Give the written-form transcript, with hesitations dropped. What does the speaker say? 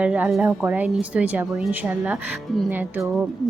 আল্লাহ করায় নিশ্চয়ই যাবো ইনশাল্লাহ। তো।